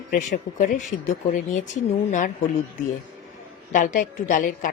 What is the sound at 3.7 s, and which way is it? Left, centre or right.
Speech, left.